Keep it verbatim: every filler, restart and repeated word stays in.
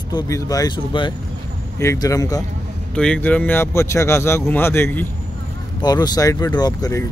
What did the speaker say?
तो बीस बाईस रुपये एक दिरहम का, तो एक दिरहम में आपको अच्छा खासा घुमा देगी और उस साइड पे ड्रॉप करेगी।